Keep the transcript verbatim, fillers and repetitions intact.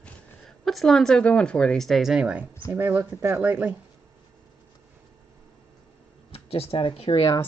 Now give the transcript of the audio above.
What's Lonzo going for these days anyway? Has anybody looked at that lately? Just out of curiosity.